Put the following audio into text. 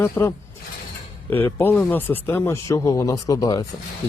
Паливна система, з чого вона складається?